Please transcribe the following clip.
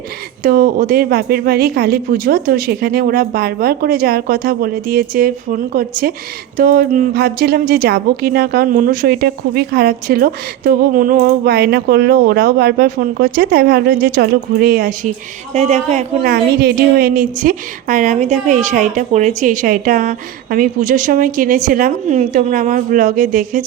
তো ওদের বাপের বাড়ি কালী পুজো, তো সেখানে ওরা বারবার করে যাওয়ার কথা বলে দিয়েছে, ফোন করছে। তো ভাবছিলাম যে যাবো কি না, কারণ মনুর শরীরটা খুবই খারাপ ছিল। তবু মনু বায়না করলো, ওরাও বারবার ফোন করছে, তাই ভাবলাম যে চলো ঘুরেই আসি। তাই দেখো এখন আমি রেডি হয়ে নিচ্ছি। আর আমি দেখো এই শাড়িটা পরেছি, এই শাড়িটা আমি পুজোর সময় কিনেছিলাম, তোমরা আমার ব্লগে দেখেছো।